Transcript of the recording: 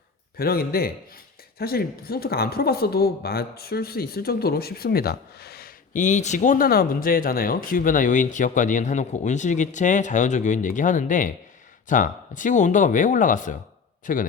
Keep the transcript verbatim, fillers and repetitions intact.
변형인데 사실 수능특강 안 풀어봤어도 맞출 수 있을 정도로 쉽습니다. 이 지구온난화 문제잖아요. 기후변화 요인, 기역과 니은 해놓고 온실기체, 자연적 요인 얘기하는데, 자, 지구 온도가 왜 올라갔어요? 최근에.